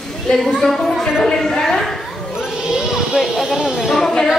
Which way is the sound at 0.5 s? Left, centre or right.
Centre.